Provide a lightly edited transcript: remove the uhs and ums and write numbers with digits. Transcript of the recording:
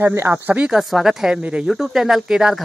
Family, आप सभी का स्वागत है मेरे YouTube channel Kedar.